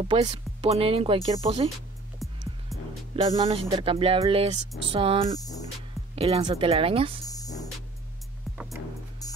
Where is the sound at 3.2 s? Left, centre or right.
Centre.